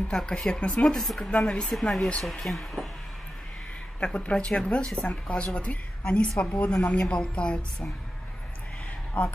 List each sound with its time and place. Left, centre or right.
0.1 s a woman's voice: centre
1.7 s speech: centre
4.0 s a woman's voice: left
9.1 s speech: left